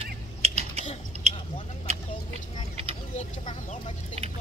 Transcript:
អាមាន់ហ្នឹងបាក់ពងវាឆ្ងាញ់ហ្នឹងវាច្បាស់ហ្មងមកទិញ។